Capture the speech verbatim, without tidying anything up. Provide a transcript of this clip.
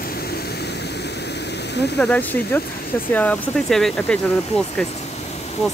Ну и туда дальше идет. Сейчас я... Посмотрите, опять вот эта плоскость.